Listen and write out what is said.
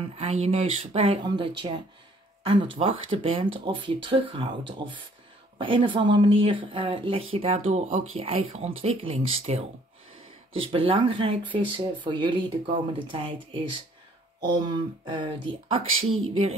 Aan je neus voorbij, omdat je aan het wachten bent of je terughoudt. Of op een of andere manier leg je daardoor ook je eigen ontwikkeling stil. Dus belangrijk, vissen, voor jullie de komende tijd is om die actie weer